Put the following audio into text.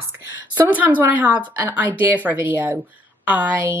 Sometimes when I have an idea for a video, I